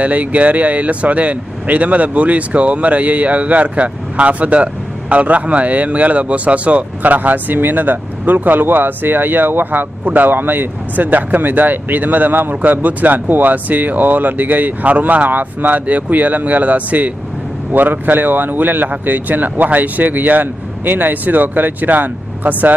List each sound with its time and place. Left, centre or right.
0.0 s speech: right